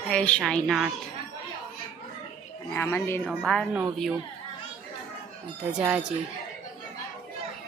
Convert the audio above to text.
હે સાઈનાથ. અને આ મંદિરનો બહારનો વ્યૂ, ધજાજી.